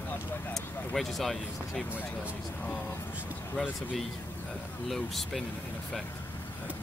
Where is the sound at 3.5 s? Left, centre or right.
Centre.